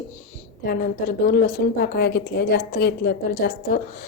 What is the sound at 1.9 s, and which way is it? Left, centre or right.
A woman's voice, left.